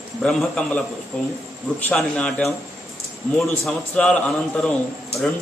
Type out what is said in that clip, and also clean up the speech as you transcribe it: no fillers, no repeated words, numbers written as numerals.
బ్రహ్మకమల పుష్పం వృక్షాన్ని నాటాం. 3 సంవత్సరాల అనంతరం 2.